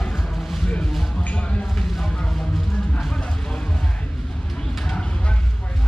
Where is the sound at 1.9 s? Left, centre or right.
Centre.